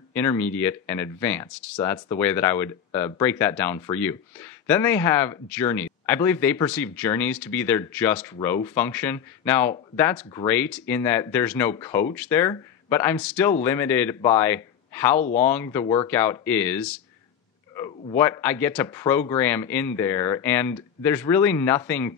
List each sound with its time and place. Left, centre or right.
0.1 s speech: centre
15.1 s speech: left
15.4 s speech: centre